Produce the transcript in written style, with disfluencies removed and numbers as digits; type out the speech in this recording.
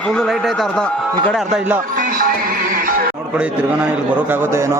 Full light ಐತೆ ಅರ್ಧ, ಈ ಕಡೆ ಅರ್ಧ ಇಲ್ಲ. ನೋಡ್ಕೊಳ್ಳಿ, ತಿರ್ಗಾ ಇಲ್ಲಿ ಬರೋಕ್ಕಾಗುತ್ತೆ ಏನೋ.